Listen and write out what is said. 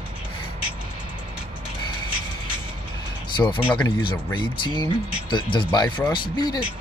So if I'm not going to use a raid team, does Bifrost beat it?